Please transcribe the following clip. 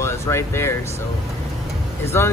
Was right there. So as long